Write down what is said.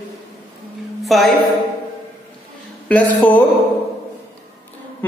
5 plus 4।